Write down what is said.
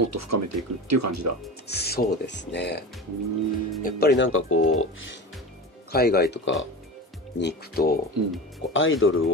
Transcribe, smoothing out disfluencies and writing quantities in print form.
もっと深めていくっていう感じだ。そうですね。やっぱりなんかこう海外とかに行くと、こうアイドルを。